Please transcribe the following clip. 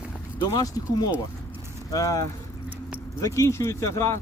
В домашніх умовах. Закінчується гра.